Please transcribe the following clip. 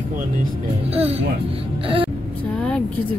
One is there. जा गिदिर।